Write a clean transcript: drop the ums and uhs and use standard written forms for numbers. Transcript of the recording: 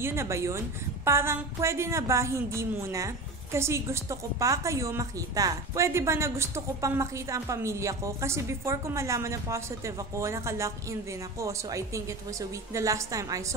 Yun na ba yun? Parang pwede na ba hindi muna? Kasi gusto ko pa kayo makita. Pwede ba na gusto ko pang makita ang pamilya ko? Kasi before ko malaman na positive ako, naka-lock in din ako. So I think it was a week the last time I saw.